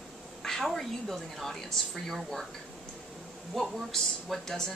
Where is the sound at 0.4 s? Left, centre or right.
Centre.